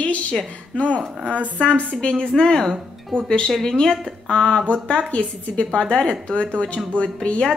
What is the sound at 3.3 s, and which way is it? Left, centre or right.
A woman's voice, centre.